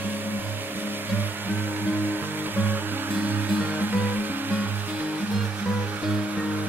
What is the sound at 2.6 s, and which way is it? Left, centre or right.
Music, right.